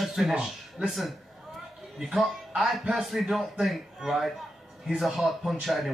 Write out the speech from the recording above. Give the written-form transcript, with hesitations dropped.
Finish. Listen, you can't. I personally don't think, right, he's a hard puncher anyway.